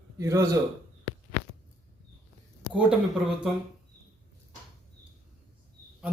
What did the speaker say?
ఈరోజు కూటమి ప్రభుత్వం.